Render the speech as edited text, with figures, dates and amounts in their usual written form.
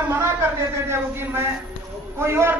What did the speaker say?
मना कर देते थे वो कि मैं कोई और।